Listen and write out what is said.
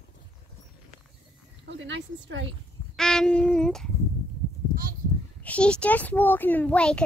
Hold it nice and straight. And she's just walking away.